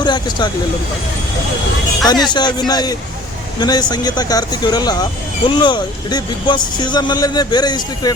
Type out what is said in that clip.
ಯಾಕೆ ಇಷ್ಟ ಆಗಲಿಲ್ಲ ಅಂತ? ತನಿಷಾ, ವಿನಯ್, ಸಂಗೀತ, ಕಾರ್ತಿಕ್ ಇವರೆಲ್ಲ ಫುಲ್ಲು ಇಡೀ ಬಿಗ್ ಬಾಸ್ ಸೀಸನ್ನಲ್ಲೇ ಬೇರೆ ಹಿಸ್ಟ್ರಿ ಕ್ರಿಯೇಟ್.